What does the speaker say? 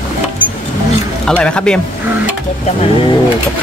อร่อยไหมครับบีม เจ็ดก็มา โอ้กับ